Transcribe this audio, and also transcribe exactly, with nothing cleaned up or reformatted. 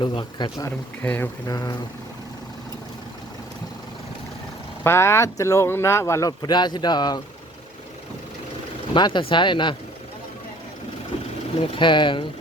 ดูอากาศอารมณ์แข็งพี่น้อง ป้าจะลงนะว่ารถพุทธาชิดอก มาจะใช้นะ น้ำแข็ง